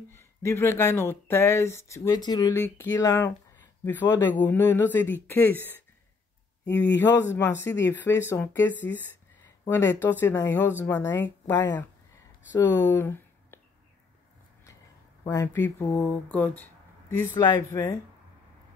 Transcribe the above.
Different kind of test, wetin really kill am before dem go know. You know say di case, im husband still dey face some cases when dem tok say na im husband na im kpai am. So my pipo, God, dis life, eh.